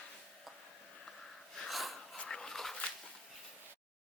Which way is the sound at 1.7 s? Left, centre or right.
Centre.